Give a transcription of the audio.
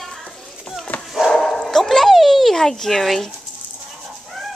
Go play! Hi, Gary.